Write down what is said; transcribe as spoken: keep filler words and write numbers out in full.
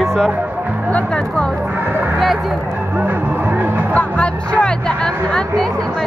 Not that close. Yeah, I do. But I'm sure that I'm, I'm facing my.